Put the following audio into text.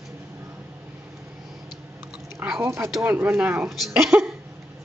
I hope I don't run out.